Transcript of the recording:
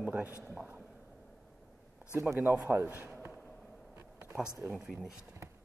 Recht machen. Das ist immer genau falsch. Das passt irgendwie nicht.